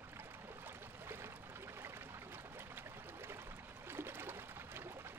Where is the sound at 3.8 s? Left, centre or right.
Right.